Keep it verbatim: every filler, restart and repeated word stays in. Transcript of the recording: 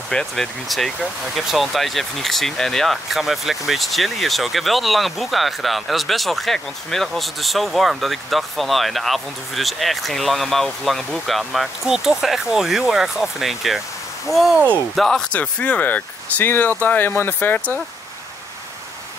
Bed, weet ik niet zeker. Maar ik heb ze al een tijdje even niet gezien. En ja, ik ga maar even lekker een beetje chillen hier zo. Ik heb wel de lange broek aangedaan. En dat is best wel gek, want vanmiddag was het dus zo warm dat ik dacht van, nou, in de avond hoef je dus echt geen lange mouw of lange broek aan. Maar het koelt toch echt wel heel erg af in één keer. Wow, daarachter vuurwerk. Zien jullie dat daar helemaal in de verte?